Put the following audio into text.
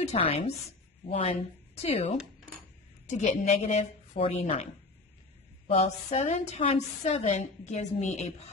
Times 1, 2, to get negative 49. Well, 7 times 7 gives me a